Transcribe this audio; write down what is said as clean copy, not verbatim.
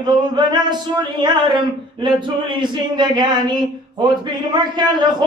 دڵ بە ناسۆری یارم لە تولی زیندەگانی، خۆت بیر مەکە لە.